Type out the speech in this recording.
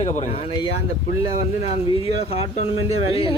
நான் ஐயா அந்த பிள்ளை வந்து நான் வீடியோல காட்டணுமென்றே வேலையில.